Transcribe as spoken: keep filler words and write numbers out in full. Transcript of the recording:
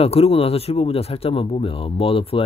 자, 그러고 나서 칠 번 문장 살짝만 보면 mud.